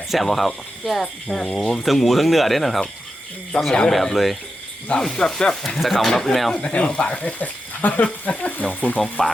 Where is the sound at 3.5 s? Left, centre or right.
Left.